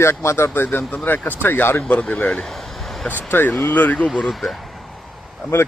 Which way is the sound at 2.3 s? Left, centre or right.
Centre.